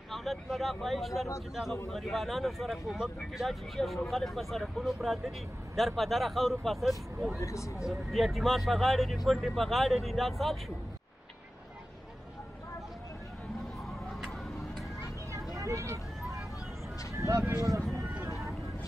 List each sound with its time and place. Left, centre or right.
0.1 s speech: centre
7.3 s speech: left
8.1 s speech: centre
15.5 s a sound: right